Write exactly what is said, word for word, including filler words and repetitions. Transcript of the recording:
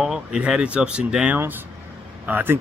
It had its ups and downs. Uh, I think.